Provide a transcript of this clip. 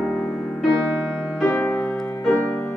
(no speech)